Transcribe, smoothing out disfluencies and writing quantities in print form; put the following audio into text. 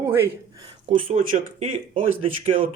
Другий кусочок і ось дечки.